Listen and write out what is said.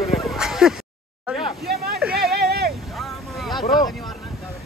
Bro.